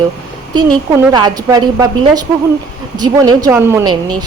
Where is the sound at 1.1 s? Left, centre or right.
Centre.